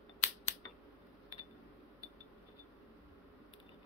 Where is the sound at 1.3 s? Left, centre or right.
Centre.